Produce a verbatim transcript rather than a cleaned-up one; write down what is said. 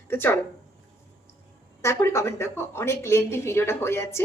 তো চলো, তারপরে কমেন্ট দেখো, অনেক লেন্দি ভিডিওটা হয়ে যাচ্ছে।